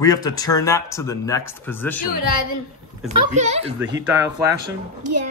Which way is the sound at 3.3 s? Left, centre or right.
Right.